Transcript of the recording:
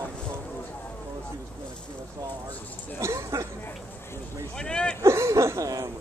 Pelosi was going to kill us all. Article 6.